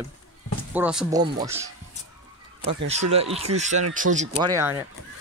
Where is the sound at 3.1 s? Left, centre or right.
Centre.